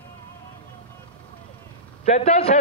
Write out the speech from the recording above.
That does have